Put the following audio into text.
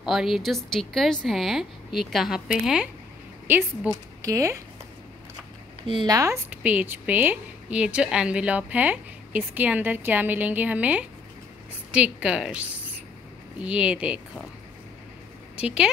और ये जो स्टिकर्स हैं ये कहाँ पे हैं? इस बुक के लास्ट पेज पे ये जो एनवेलप है इसके अंदर क्या मिलेंगे हमें? स्टिकर्स। ये देखो, ठीक है।